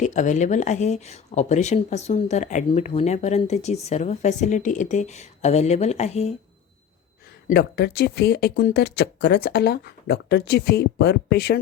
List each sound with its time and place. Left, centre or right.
0.0 s speech: left
7.4 s speech: left